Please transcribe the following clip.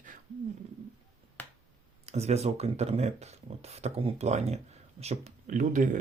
Зв'язок, інтернет, от в такому плані, щоб люди.